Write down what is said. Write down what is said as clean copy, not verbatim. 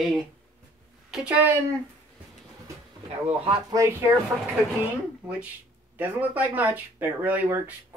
Kitchen! Got a little hot plate here for cooking, which doesn't look like much, but it really works.